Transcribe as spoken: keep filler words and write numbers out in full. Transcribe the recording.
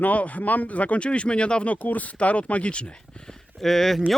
No, mam, zakończyliśmy niedawno kurs Tarot Magiczny. E, Nie.